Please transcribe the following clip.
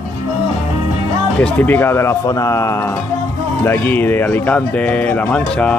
Que es típica de la zona de aquí, de Alicante, La Mancha.